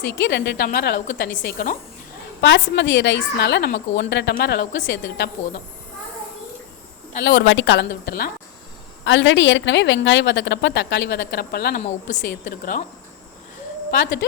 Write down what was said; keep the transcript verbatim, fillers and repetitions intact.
அரிசிக்கு ரெண்டு டம்ளர் அளவுக்கு தண்ணி சேர்க்கணும். பாசுமதி ரைஸ்னால் நமக்கு ஒன்றரை டம்ளர் அளவுக்கு சேர்த்துக்கிட்டால் போதும். நல்லா ஒரு வாட்டி கலந்து விட்டுடலாம். ஆல்ரெடி ஏற்கனவே வெங்காயம் வதக்கிறப்ப, தக்காளி வதக்கிறப்பெல்லாம் நம்ம உப்பு சேர்த்துருக்குறோம். பார்த்துட்டு.